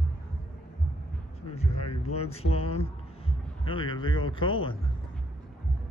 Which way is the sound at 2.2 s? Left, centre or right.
Centre.